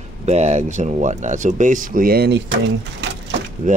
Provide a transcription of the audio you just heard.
bags and whatnot. So basically anything